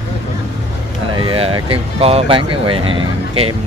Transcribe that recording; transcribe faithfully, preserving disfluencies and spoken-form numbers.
Ở đây cái có bán cái quầy hàng kem.